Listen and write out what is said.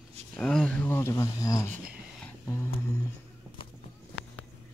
Who all do I have?